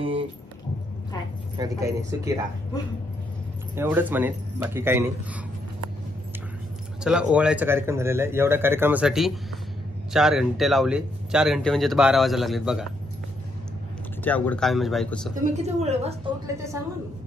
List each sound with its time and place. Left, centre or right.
1.6 s speech: centre
3.7 s speech: centre
7.0 s speech: centre
14.2 s speech: centre
15.3 s a woman's voice: right
16.5 s speech: centre